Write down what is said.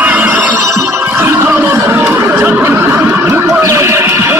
ウルトラマンジャック、ウルトラマン。